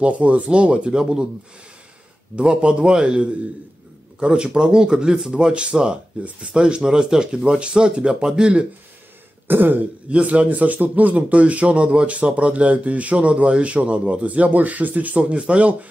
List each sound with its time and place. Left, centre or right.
0.0 s speech: right
2.3 s speech: right
9.5 s throat clearing: right
10.0 s speech: right